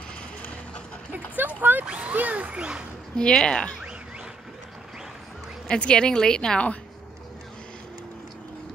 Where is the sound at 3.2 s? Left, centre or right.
Centre.